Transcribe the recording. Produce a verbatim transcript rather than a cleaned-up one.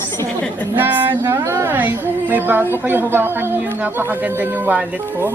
Nanay, may bago kayo, hawakan niyo yung napakaganda niyong wallet po.